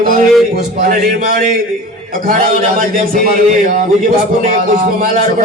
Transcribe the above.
અને નિર્માણી અખાડાઓના માધ્યમથી પૂજ્ય બાપુને પુષ્પમાલા અર્પણ.